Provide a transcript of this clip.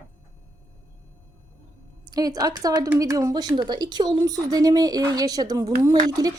Evet, aktardım videomun başında da iki olumsuz deneme yaşadım bununla ilgili.